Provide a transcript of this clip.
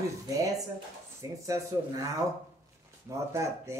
Dessa, sensacional. Nota 10.